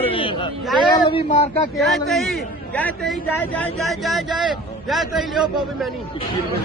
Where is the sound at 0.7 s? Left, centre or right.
Centre.